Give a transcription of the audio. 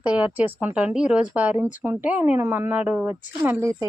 తయారు చేసుకుంటాండి. ఈరోజు పారించుకుంటే నేను మన్నాడు వచ్చి మళ్ళీ.